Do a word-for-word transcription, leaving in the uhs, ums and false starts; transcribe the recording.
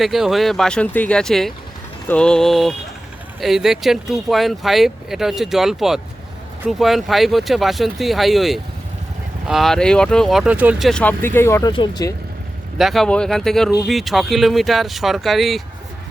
থেকে হয়ে বাসন্তী গেছে। তো এই দেখছেন two point five, এটা হচ্ছে জলপথ। Two point five হচ্ছে বাসন্তী হাইওয়ে। আর এই অটো অটো চলছে, সব দিকেই অটো চলছে। দেখাবো এখান থেকে রুবি ছ কিলোমিটার সরকারি।